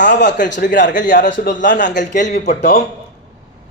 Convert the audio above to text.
சஹாபாக்கள் சொல்கிறார்கள், யா ரசூலுல்லாஹ், நாங்கள் கேள்விப்பட்டோம்.